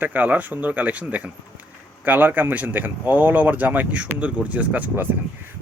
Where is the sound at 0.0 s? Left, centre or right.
Right.